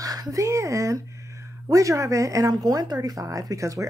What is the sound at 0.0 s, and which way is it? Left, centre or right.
Speech, right.